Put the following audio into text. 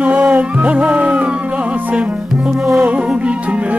Օրոր կ'ասեմ, օրորիդ։